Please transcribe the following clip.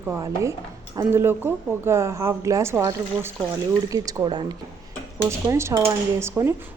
అందులోకి ఒక half glass water పోసుకోవాలి ఉడికించుకోవడానికి. పోసుకొని స్టవ్ ఆన్ చేసుకొని.